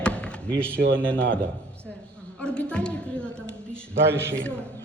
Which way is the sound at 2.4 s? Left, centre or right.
Centre.